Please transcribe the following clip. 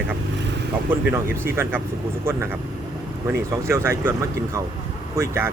ครับขอบคุณพี่น้อง FC แฟนคลับสุขุสุขคนนะครับ มื้อนี้สองเซียวสายจวนมากินข้าวคุยจา